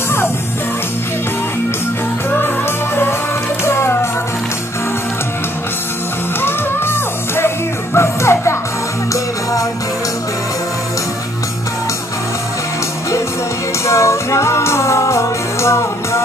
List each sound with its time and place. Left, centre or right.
3.6 s music: left
6.4 s music: left
9.1 s music: left
13.8 s music: left